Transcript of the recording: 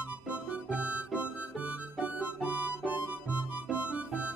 (no speech)